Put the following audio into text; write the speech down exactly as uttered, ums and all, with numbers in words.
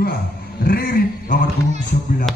Dua, Ririn nomor punggung sembilan.